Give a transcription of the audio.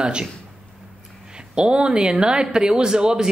Znači? On je najprije uzeo u obzir.